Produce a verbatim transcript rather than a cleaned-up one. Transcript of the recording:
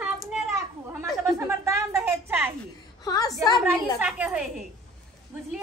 अपने राखू, हमरा तऽ बस हमर दान दहेज चाही। हां, सब हमरा हिस्सा के होय है, बुझलियै?